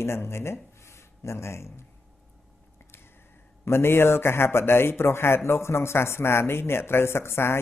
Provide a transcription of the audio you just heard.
ហ្នឹងឃើញទេហ្នឹងឯង។ មនាលកហបតី ព្រោះហេតុនោះក្នុងសាសនានេះអ្នកត្រូវសិក្សា។